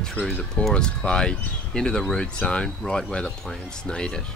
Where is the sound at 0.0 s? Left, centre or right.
Centre.